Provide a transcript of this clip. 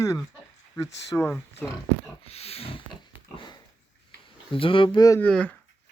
Від сонця. Зробили.